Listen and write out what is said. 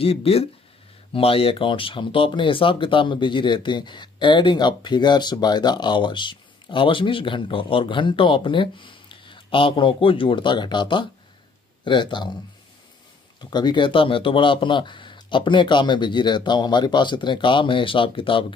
With my accounts, हम तो अपने हिसाब किताब में बिजी रहते हैं। Adding up figures by the hours, hours means घंटों, और घंटों अपने आंकड़ों को जोड़ता घटाता रहता हूँ। तो कवि कहता मैं तो बड़ा अपने काम में बिजी रहता हूँ, हमारे पास इतने काम हैं हिसाब किताब।